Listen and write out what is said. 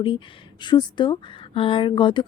সুস্থ। আর গত।